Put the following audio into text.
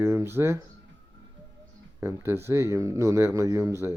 ЮМЗ, МТЗ, ну, наверное, ЮМЗ.